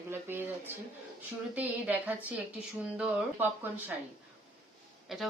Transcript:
এগুলো পেয়ে যাচ্ছেন। শুরুতেই দেখাচ্ছি একটি সুন্দর পপকর্ন শাড়ি। এটা।